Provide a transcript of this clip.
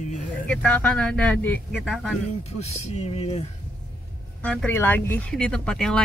Kita akan Impossibile. Ngantri lagi di tempat yang lain.